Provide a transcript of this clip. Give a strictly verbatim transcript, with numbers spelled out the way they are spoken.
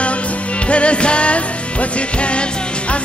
Criticize what you can't.